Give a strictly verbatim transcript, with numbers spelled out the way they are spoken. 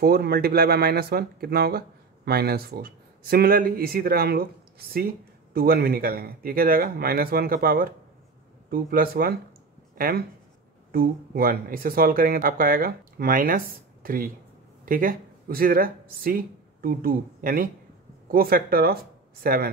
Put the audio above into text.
Four multiply by minus one कितना होगा, minus four. Similarly इसी तरह हम लोग सी टू वन भी निकालेंगे, ठीक है, जाएगा माइनस वन का power two plus one m two one, इसे सॉल्व करेंगे तो आपका आएगा माइनस थ्री, ठीक है। उसी तरह सी टू टू यानी को factor of seven.